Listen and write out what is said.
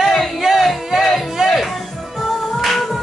イエイエイエイ。